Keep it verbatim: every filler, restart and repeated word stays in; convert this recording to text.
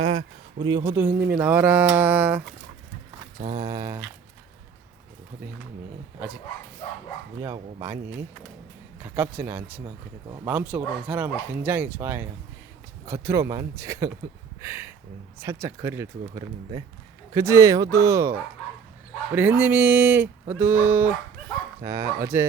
우리 호두 햇님이 나와라. 자, 우리 호두 햇님이 아직 우리하고 많이 가깝지는 않지만 그래도 마음속으로는 사람을 굉장히 좋아해요. 겉으로만 지금 살짝 거리를 두고 그러는데, 그지 호두? 우리 햇님이 호두. 자, 어제.